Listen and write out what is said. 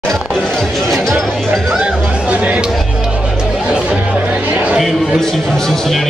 Hey, we're listening from Cincinnati.